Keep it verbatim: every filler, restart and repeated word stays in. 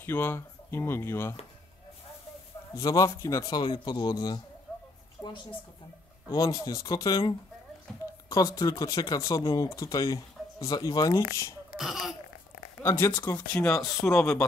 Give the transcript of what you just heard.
Kiła i mogiła. Zabawki na całej podłodze. Łącznie z kotem. Łącznie z kotem. Kot tylko czeka, co by mógł tutaj zaiwanić. A dziecko wcina surowe.